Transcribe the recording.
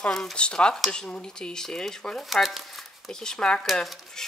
Gewoon strak, dus het moet niet te hysterisch worden. Maar weet je, smaken.